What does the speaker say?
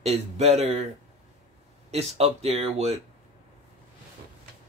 is better. It's up there with.